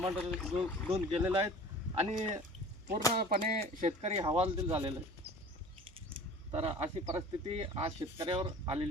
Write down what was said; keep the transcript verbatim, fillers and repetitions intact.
दोन गेलेले आहेत आणि पूर्णपणे शेतकरी हवालदिल झालेला आहे. तर अशी परिस्थिती आज शेतकऱ्यावर आलेली.